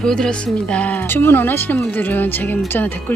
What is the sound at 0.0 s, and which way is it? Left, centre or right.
Music, centre.